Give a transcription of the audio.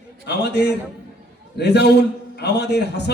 আমাদের রেজাউল, আমাদের হাসান।